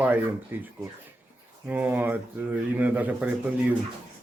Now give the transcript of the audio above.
Птичку. От, именно даже перепелів.